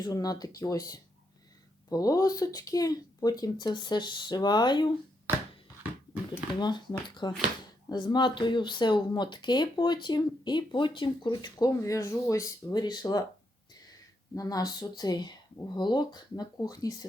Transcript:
На такі ось полосочки, потім це все зшиваю. Тут нема мотка. Зматую все в мотки потім, і потім крючком в'яжу, ось вирішила на наш оцей уголок на кухні.